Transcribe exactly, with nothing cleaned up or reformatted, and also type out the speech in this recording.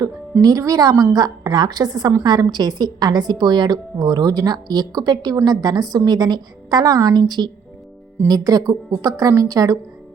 నిర్విరామంగా రాక్షస సంహారం చేసి అలసిపోయాడు. ఓ రోజున ఎక్కుపెట్టి ఉన్న ధనస్సు మీదనే తల ఆనించి నిద్రకు ఉపక్రమించాడు.